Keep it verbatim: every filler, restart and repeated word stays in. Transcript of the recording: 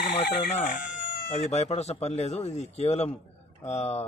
మాత్రాన అది భయపడాల్సిన పని లేదు. ఇది కేవలం.